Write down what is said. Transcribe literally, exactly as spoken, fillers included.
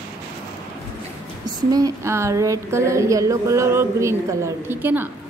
इसमें red colour, yellow colour और green colour, ठीक है ना।